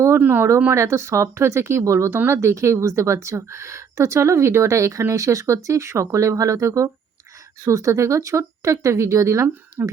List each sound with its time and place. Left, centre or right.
0.2 s speech: right